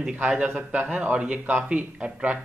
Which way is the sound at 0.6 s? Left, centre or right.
Centre.